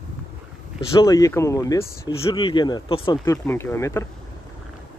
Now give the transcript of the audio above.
Жылы 2015, жүрілгені 94 мың километр.